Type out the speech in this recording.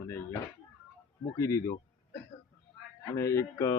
મને અહીંયા મૂકી દીધો અને એક.